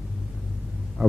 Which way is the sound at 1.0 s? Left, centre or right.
Centre.